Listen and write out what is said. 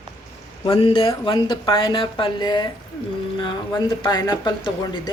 ಒಂದು ಪೈನಾಪಲ್ ತೊಗೊಂಡಿದ್ದೆ.